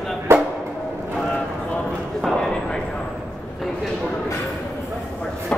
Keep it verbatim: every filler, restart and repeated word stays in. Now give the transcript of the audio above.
Uh, so you can go.